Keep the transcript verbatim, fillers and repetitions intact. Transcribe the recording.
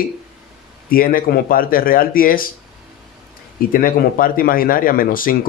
Tiene como parte real diez y tiene como parte imaginaria menos cinco.